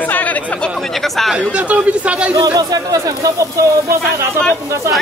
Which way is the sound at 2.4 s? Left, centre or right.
Right.